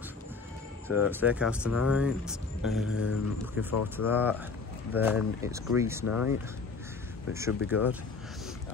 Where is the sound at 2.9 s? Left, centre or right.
Left.